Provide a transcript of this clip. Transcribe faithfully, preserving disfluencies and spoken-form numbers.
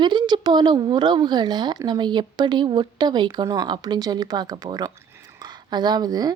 பிரிஞ்சு போன உறவுகளை நம்ம எப்படி ஒட்ட வைக்கணும் அப்படின்னு சொல்லி பார்க்க போகிறோம். அதாவது.